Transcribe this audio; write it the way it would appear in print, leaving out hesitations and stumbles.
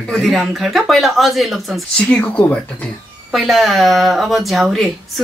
उदिराम खड्का, पहिला अजय लोप्चन। सिकेको कोबाट त्यहाँ? पहिला अब झ्याउरे।